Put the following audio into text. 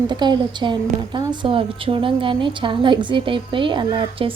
చింతకాయలు వచ్చాయన్నమాట. సో అవి చూడంగానే చాలా ఎగ్జైట్ అయిపోయి అలా.